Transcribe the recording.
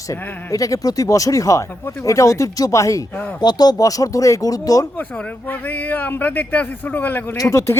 এটাকে প্রতি বছরই হয়? এটা ঐতিহ্যবাহী। কত বছর ধরে এই গরুর দৌড়? বছর আমরা দেখতে আসি ছোটবেলা ছোট থেকে।